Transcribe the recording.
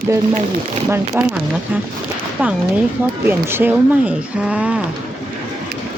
เดินมาหยิบมันฝรั่งนะคะ ฝั่งนี้เขาเปลี่ยน shelf ใหม่ค่ะ